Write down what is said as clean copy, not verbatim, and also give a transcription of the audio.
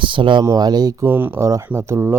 আসসালামু আলাইকুম ওয়া রাহমাতুল্লাহ।